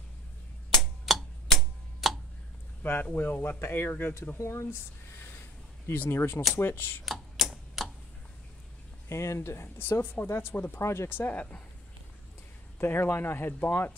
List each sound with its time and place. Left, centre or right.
0.7 s a sound: centre
2.8 s speech: left
5.9 s speech: left
7.1 s a sound: centre
9.1 s speech: left
12.7 s speech: left